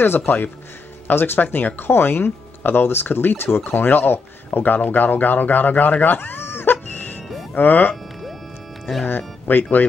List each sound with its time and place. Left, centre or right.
0.3 s speech: left
7.9 s music: centre
9.0 s speech: left